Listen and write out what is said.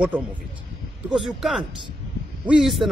Bottom of it. Because you can't. We Eastern